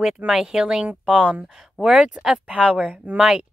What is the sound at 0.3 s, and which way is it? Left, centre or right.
Speech, centre.